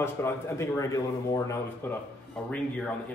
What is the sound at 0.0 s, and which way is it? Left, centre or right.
A man's voice, centre.